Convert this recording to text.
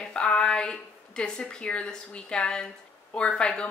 If I disappear this weekend or if I go